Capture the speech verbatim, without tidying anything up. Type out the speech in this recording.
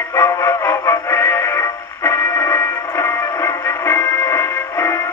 Over, over there.